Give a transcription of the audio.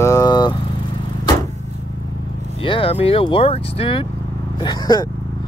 Yeah, I mean, it works, dude.